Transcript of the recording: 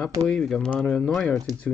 Napoli. We got Manuel Neuer to